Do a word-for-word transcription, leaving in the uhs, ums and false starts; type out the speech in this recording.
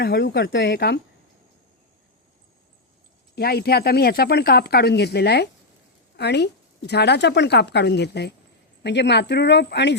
हळू करतोय हे काम. या इथे आता मी ह्याचा पण काप काढून घेतलेला आहे आणि झाडाचा पण काप काढून घेतला आहे. म्हणजे मातृरोप आणि.